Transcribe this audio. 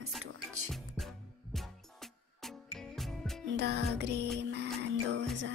Must watch. The Grey Man 2000।